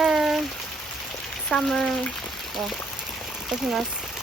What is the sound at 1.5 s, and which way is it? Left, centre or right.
Speech, centre.